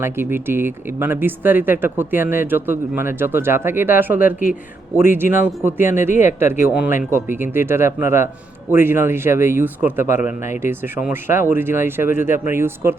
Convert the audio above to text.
নাকি ভিটি, মানে বিস্তারিত একটা খতিয়ানের যত যা থাকে, এটা আসলে আর কি অরিজিনাল খতিয়ানেরই একটা আর কি অনলাইন কপি, কিন্তু এটারে আপনারা অরিজিনাল হিসাবে ইউজ করতে পারবেন না, এটা হচ্ছে সমস্যা। অরিজিনাল হিসাবে যদি আপনারা ইউজ করতে